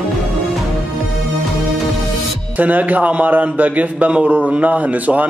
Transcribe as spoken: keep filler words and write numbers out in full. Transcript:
ትህነግ አማራን በግፍ በመውረሩና ንጹሐን